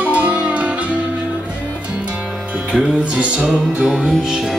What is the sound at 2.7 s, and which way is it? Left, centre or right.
Music, right.